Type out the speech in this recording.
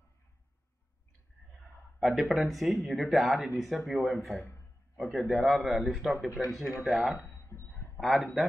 A dependency you need to add in this POM file. Okay, there are a list of dependency you need to add in the